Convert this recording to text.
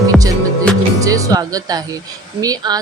किचनमध्ये तुमचे स्वागत आहे. मी आज.